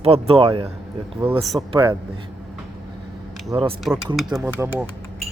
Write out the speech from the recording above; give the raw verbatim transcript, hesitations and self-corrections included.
Падає, як велосипедний. Зараз прокрутимо, дамо.